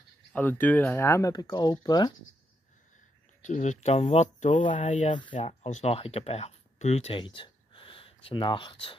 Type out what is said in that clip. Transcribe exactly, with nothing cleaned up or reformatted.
Alle deuren en ramen heb ik open. Dus het kan wat doorwaaien. Ja, alsnog, ik heb echt bloedheet. Vannacht.